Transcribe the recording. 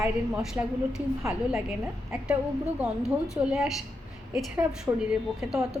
বাইরের মশলাগুলো ঠিক ভালো লাগে না, একটা উগ্র গন্ধও চলে আসে। এছাড়া শরীরের পক্ষে তো অত।